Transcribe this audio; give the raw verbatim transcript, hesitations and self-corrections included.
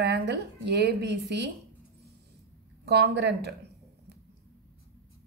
Triangle A B C congruent.